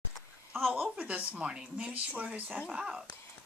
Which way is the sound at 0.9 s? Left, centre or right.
Right.